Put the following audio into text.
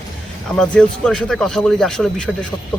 আমরা জেল সুপারের সাথে কথা বলি যে আসলে বিষয়টা সত্য।